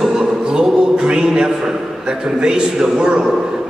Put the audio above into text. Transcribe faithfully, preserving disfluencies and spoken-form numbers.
Of a global green effort that conveys to the world.